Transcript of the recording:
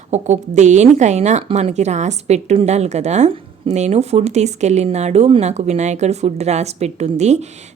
ఒక్కొక్క దేనికైనా మనకి రాసి పెట్టుండాలి కదా. నేను ఫుడ్ తీసుకెళ్ళినాడు నాకు వినాయకుడు ఫుడ్ రాసి పెట్టుంది.